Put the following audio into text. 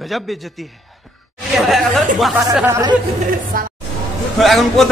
গজব বেইজ্জতি। এখন।